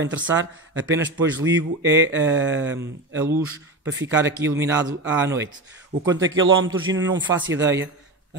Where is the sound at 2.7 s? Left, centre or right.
Centre.